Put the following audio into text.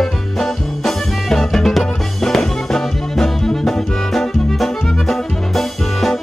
(no speech)